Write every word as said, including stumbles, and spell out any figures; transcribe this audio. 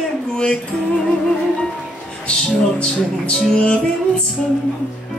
月光，小情这眠床。